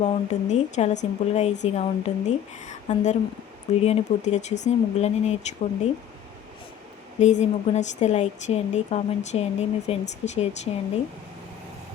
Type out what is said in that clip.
బాగుంటుంది. చాలా సింపుల్గా ఈజీగా ఉంటుంది. అందరూ వీడియోని పూర్తిగా చూసి ముగ్గులని నేర్చుకోండి. ప్లీజ్ ఈ ముగ్గు నచ్చితే లైక్ చేయండి, కామెంట్ చేయండి, మీ ఫ్రెండ్స్కి షేర్ చేయండి.